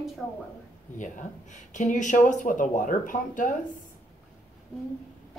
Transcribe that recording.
Control. Yeah. Can you show us what the water pump does?